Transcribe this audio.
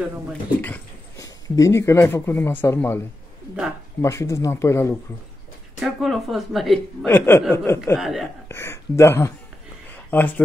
Românică. Bine că n-ai făcut numai sarmale. Da. M-aș fi dus înapoi la lucru. Și acolo a fost mai bună mâncarea. Da. Asta.